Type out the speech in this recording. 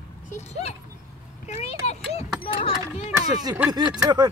She can't. Karina can't know how to do that. Sissy, what are you doing?